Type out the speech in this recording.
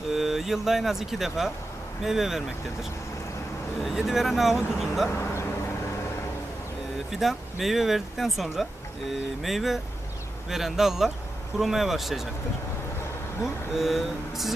Yılda en az iki defa meyve vermektedir. Yediveren ahududunda fidan meyve verdikten sonra meyve veren dallar kurumaya başlayacaktır. Bu sizin